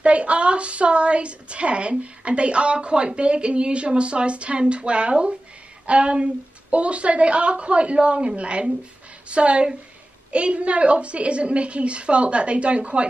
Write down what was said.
They are size 10 and they are quite big, and usually I'm a size 10, 12. Also, they are quite long in length, so even though it obviously isn't Mickey's fault that they don't quite